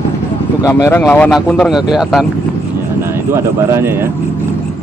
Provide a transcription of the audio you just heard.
Tuh kamera ngelawan aku ntar nggak kelihatan. Ya, nah itu ada baranya ya.